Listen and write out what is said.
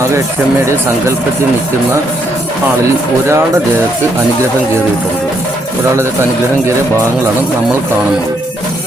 നാഗയക്ഷമ്മയുടെ സങ്കല്പത്തിൽ നിൽക്കുന്ന ആളിൽ ഒരാളുടെ ദേഹത്ത് അനുഗ്രഹം കയറിയിട്ടുണ്ട്. ഒരാളുടെ ദേഹത്ത് അനുഗ്രഹം കയറിയ ഭാഗങ്ങളാണ് നമ്മൾ കാണുന്നത്.